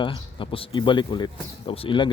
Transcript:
Tapos ibalik ulit. Tapos ilagay.